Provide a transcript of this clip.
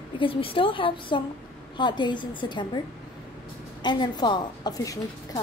Because we still have some hot days in September, and then fall officially